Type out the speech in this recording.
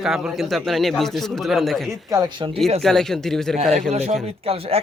কাপড় কিন্তু আপনারা নিয়ে বিজনেস করতে পারেন। দেখেন ঈদ কালেকশন, ঠিক আছে? ঈদ কালেকশন, থ্রি পিসের কালেকশন দেখেন। ঈদ কালেকশন।